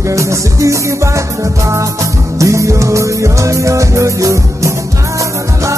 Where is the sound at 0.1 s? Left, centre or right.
Right.